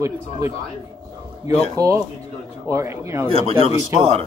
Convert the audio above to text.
With your call, or you know. Yeah, but you're the spotter.